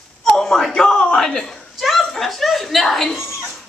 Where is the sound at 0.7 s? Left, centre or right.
Centre.